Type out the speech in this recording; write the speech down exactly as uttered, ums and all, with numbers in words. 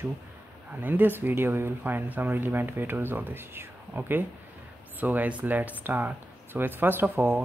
And in this video we will find some relevant way to resolve this issue. Okay, so guys, let's start. So guys, first of all,